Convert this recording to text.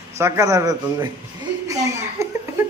చొక్కా సరిపోతుంది.